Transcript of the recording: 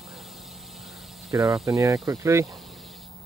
Let's get her up in the air quickly.